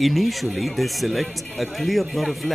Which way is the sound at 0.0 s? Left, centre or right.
Centre.